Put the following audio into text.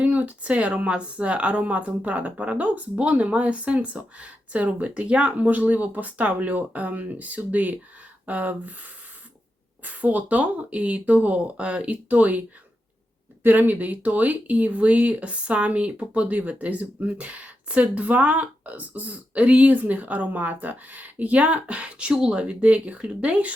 Порівнювати цей аромат з ароматом Prada Paradox, бо немає сенсу це робити. Я, можливо, поставлю сюди фото і того, і той піраміди, і той, і ви самі подивитесь. Це два різних аромата. Я чула від деяких людей,